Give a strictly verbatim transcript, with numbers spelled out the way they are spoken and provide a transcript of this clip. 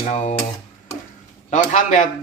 เรา เราทำแบบ